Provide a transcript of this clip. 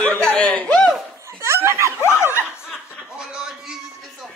Little bit. Oh Lord Jesus, it's a.